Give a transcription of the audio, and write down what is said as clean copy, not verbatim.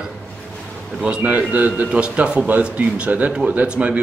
It was tough for both teams. So that's maybe.